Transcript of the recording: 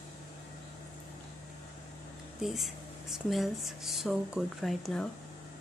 This smells so good right now.